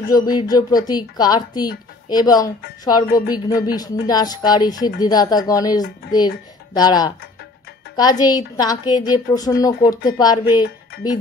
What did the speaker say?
বীর্য প্রতীক কার্তিক এবং সর্ববিঘ্ন বিনাশকারী সিদ্ধিদাতা গণেশদের দ্বারা। কাজেই তাকে যে প্রসন্ন করতে পারবে।